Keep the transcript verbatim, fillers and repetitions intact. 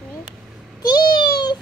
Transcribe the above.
Cheese.